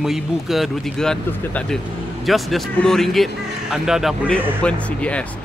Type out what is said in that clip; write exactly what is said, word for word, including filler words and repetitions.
ribu ke dua tiga ratus ke, tak ada. Just the sepuluh ringgit anda dah boleh open C D S.